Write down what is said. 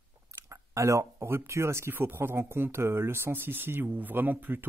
Alors, rupture, est-ce qu'il faut prendre en compte le sens ici ou vraiment plutôt